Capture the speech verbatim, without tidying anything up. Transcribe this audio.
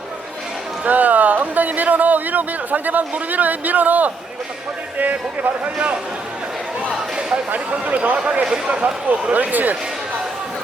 자, 엉덩이 밀어넣어. 위로 밀어. 상대방 무릎 위로 밀어넣어. 그리고 딱 터질 때 고개 바로 살려. 팔 다리 컨트롤 정확하게 그립 딱 잡고. 그렇지.